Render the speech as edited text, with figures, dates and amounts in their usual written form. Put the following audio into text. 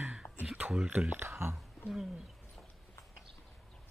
이 돌들 다.